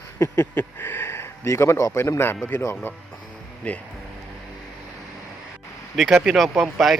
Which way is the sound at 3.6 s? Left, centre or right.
Left.